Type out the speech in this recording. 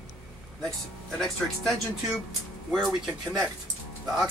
Next, an extra extension tube where we can connect the